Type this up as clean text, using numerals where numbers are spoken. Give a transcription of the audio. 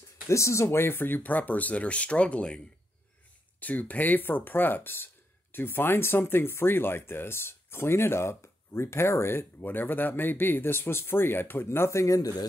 This is a way for you preppers that are struggling to pay for preps to find something free like this, clean it up, repair it, whatever that may be. This was free. I put nothing into this.